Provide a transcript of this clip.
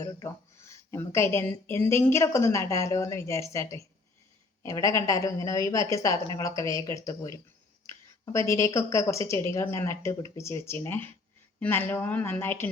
കേട്ടോ. നമുക്കതിൽ എന്തെങ്കിലുമൊക്കെ ഒന്ന് നടാലോ എന്ന് വിചാരിച്ചാട്ടെ. എവിടെ കണ്ടാലും ഇങ്ങനെ ഒഴിവാക്കിയ സാധനങ്ങളൊക്കെ വേഗം എടുത്ത് പോരും. അപ്പോൾ ഇതിലേക്കൊക്കെ കുറച്ച് ചെടികൾ ഇങ്ങനെ നട്ട് പിടിപ്പിച്ച് വെച്ചിനെ. നല്ലോണം നന്നായിട്ട്.